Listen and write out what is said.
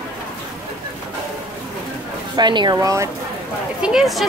Finding her wallet. I think it's just.